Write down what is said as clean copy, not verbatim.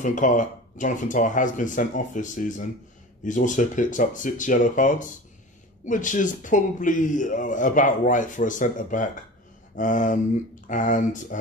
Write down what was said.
Jonathan Tah has been sent off this season. He's also picked up 6 yellow cards, which is probably about right for a centre-back. And